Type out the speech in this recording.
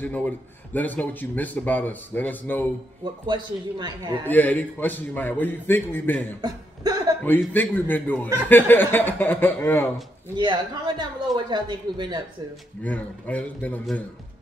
Let us know what you missed about us. Let us know what questions you might have. Yeah, any questions you might have. Where you think we've been? What you think we've been doing? Yeah. Yeah, comment down below what y'all think we've been up to. Yeah, it's been a minute.